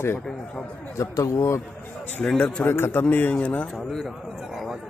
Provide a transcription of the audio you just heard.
जब तक वो सिलेंडर पूरे ख़त्म नहीं होंगे ना। चालू ही रखा आवाज।